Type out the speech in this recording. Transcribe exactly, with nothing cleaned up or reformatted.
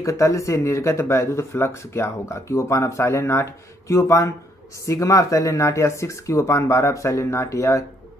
तल से निर्गत वैद्युत फ्लक्स क्या होगा? Q upon epsilon naught, Q upon sigma epsilon naught या सिक्स क्यू अपान बारह एप्सिलॉन not या।